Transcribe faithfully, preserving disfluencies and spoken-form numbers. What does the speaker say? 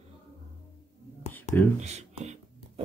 십일.